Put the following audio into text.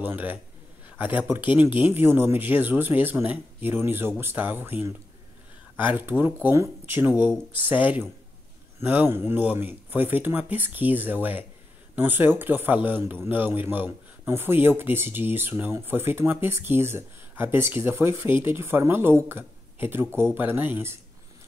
André. Até porque ninguém viu o nome de Jesus mesmo, né? Ironizou Gustavo, rindo. Arthur continuou, sério? Não, o nome. Foi feita uma pesquisa, ué. Não sou eu que estou falando, não, irmão. Não fui eu que decidi isso, não. Foi feita uma pesquisa. A pesquisa foi feita de forma louca, retrucou o paranaense.